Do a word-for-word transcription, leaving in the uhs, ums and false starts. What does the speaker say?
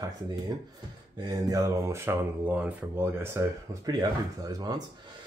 Packed it in, and the other one was showing the line for a while ago, so I was pretty happy with those ones.